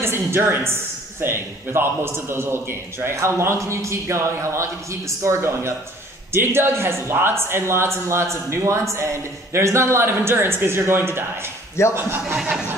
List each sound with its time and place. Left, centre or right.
0.0 s a woman's voice: right